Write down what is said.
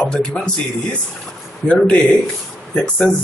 Of the given series, we have to take x as